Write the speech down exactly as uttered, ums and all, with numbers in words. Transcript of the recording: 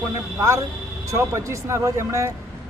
અને બાર છ પચીસના રોજ એમણે.